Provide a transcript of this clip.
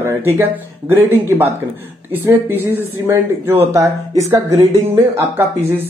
रहे हैं, ठीक है। ग्रेडिंग की बात करें, इसमें पीसीसी सीमेंट जो होता है इसका ग्रेडिंग में आपका पीसीसी।